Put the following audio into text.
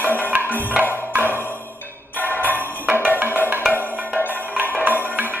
(no speech)